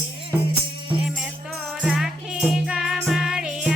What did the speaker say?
મેં તો રાખી ગામડિયા.